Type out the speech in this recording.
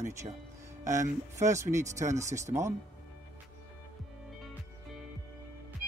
Furniture. First we need to turn the system on.